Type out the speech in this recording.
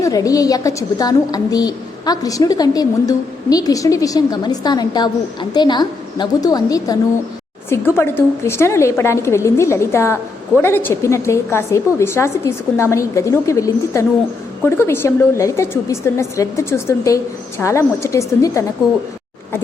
Ready అయ్యాక చెబుతాను అంది. ఆ కృష్ణుడి కంటే ముందు నీ కృష్ణుడి విషయం గమనిస్తానంటావు అంతేనా? నవ్వుతూ అంది తను. సిగ్గుపడుతూ కృష్ణను లేపడానికి వెళ్ళింది లలిత. కోడలు చెప్పినట్లే కాసేపు విశ్రాంతి తీసుకుందామని గదిలోకి వెళ్ళింది తను. కొడుకు విషయంలో లలిత చూపిస్తున్న శ్రద్ధ చూస్తుంటే చాలా ముచ్చటేస్తుంది తనకు.